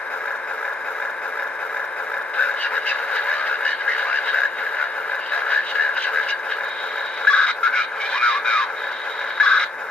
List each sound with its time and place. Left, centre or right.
2.3 s radio: left
7.2 s a sound: left
9.4 s radio: centre